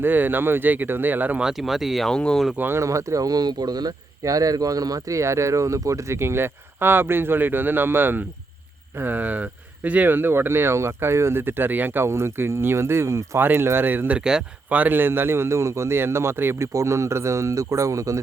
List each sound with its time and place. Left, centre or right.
0.0 s speech: right
1.4 s speech: centre
2.0 s speech: centre
2.7 s speech: right
6.1 s speech: right
13.4 s speech: right
14.1 s speech: centre
14.7 s a man's voice: right
16.7 s speech: right